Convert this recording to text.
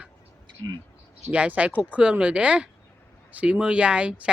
อืม ยายใส่ครบเครื่องเลยเด้ สีมือยายใส่